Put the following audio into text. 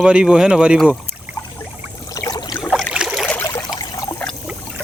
বাড়িব, হেন বাড়িব।